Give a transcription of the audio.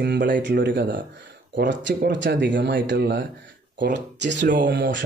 സിമ്പിളായിട്ടുള്ളൊരു കഥ, കുറച്ചധികമായിട്ടുള്ള കുറച്ച് സ്ലോ മോഷൻ.